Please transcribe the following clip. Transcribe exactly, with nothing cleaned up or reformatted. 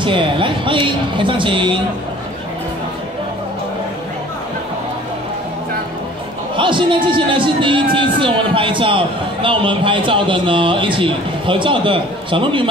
谢，来欢迎台上请。好，现在进行的是第一梯次我们的拍照。那我们拍照的呢，一起合照的小龙女们。